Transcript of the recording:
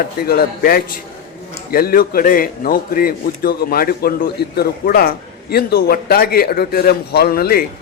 ವಿದ್ಯಾರ್ಥಿಗಳ ಬ್ಯಾಚ್ ಎಲ್ಲಿಯೂ ಕಡೆ ನೌಕರಿ ಉದ್ಯೋಗ ಮಾಡಿಕೊಂಡು ಇದ್ದರೂ ಕೂಡ ಇಂದು ಒಟ್ಟಾಗಿ ಆಡಿಟೋರಿಯಂ ಹಾಲ್ನಲ್ಲಿ.